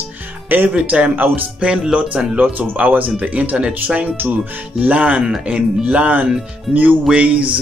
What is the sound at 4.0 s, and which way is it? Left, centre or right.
Speech, right.